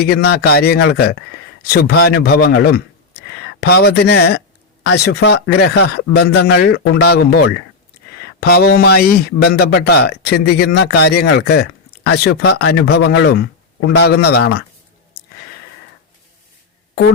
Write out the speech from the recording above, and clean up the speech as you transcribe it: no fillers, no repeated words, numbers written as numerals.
കാര്യങ്ങൾക്ക് ശുഭാനുഭവങ്ങളും ഭാവത്തിന് അശുഭഗ്രഹ ബന്ധങ്ങൾ ഉണ്ടാകുമ്പോൾ ഭാവവുമായി ബന്ധപ്പെട്ട ചിന്തിക്കുന്ന കാര്യങ്ങൾക്ക് അശുഭ അനുഭവങ്ങളും ഉണ്ടാകുന്നതാണ്.